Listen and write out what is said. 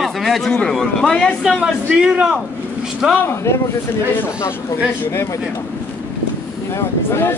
Jesam ja đubre onda? Pa jesam vas dirao! Šta vam? Ne može se ni vezati našu policiju, nemojte tako. Nemojte.